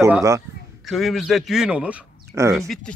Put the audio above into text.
Konuda. Köyümüzde düğün olur. Evet. Düğün.